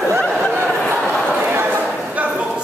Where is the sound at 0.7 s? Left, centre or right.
Left.